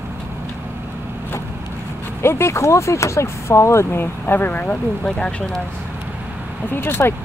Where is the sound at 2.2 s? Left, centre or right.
Left.